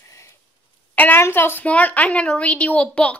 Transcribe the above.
And I'm so smart, I'm gonna read you a book.